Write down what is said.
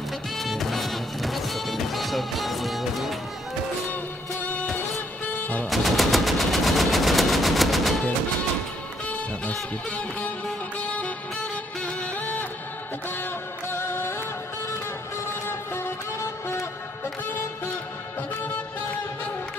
Yeah, nice, nice, nice. Fucking need to suck. Hold on, I'm Get it. Yeah, nice skip.